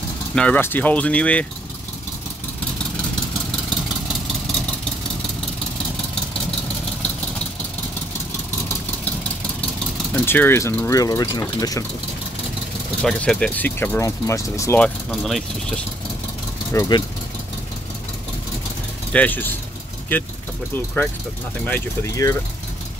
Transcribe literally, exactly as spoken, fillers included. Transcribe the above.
No rusty holes anywhere. Interior's in real original condition. Looks like it's had that seat cover on for most of its life. Underneath is just real good. Dash is good, a couple of little cracks, but nothing major for the year of it.